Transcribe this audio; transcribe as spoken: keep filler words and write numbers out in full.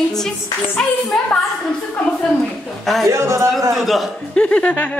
É isso, meu é básico, não precisa ficar mostrando muito. Ai, eu tô dando tudo, ó.